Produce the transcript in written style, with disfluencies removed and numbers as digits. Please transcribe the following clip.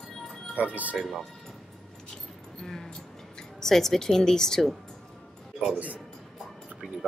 Doesn't say love. So it's between these two. Policy. To be.